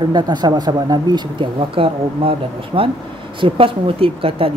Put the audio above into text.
Rendahkan sahabat-sahabat Nabi seperti Abu Bakar, Umar dan Uthman. Selepas memetik perkataan.